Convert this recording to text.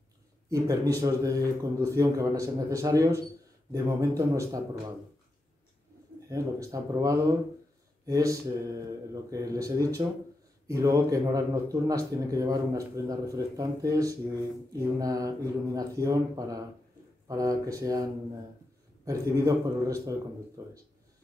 Y permisos de conducción que van a ser necesarios, de momento no está aprobado. Lo que está aprobado es lo que les he dicho, y luego que en horas nocturnas tienen que llevar unas prendas reflectantes y una iluminación para que sean percibidos por el resto de conductores.